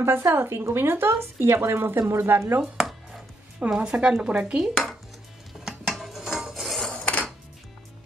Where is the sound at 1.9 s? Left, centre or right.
Right.